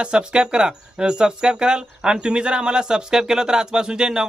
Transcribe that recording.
subscribe करा, subscribe कराल आणि तुम्ही जर आम्हाला सबस्क्राईब केलं तर आजपासून जे नव